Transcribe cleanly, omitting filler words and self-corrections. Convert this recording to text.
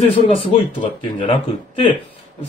にそれがすごいとかっていうんじゃなくって、